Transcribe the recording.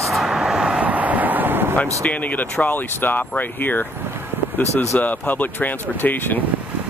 I'm standing at a trolley stop right here. This is public transportation.